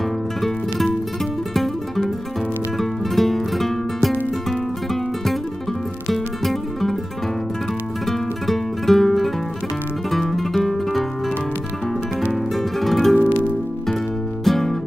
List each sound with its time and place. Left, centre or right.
0.4 s music: centre
6.1 s music: centre
8.1 s music: centre
12.3 s music: centre
13.1 s music: left
14.4 s music: centre